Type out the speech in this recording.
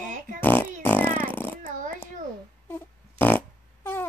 Eca, Luísa, que nojo.